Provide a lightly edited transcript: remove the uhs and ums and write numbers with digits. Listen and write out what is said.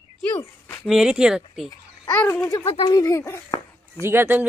क्यों? मेरी थी रखती। अरे मुझे पता भी नहीं। जिगर तुम।